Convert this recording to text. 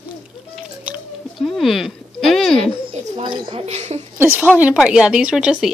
It's falling apart. It's falling apart. Yeah, these were just the